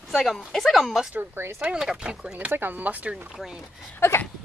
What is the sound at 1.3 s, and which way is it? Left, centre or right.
Speech, right.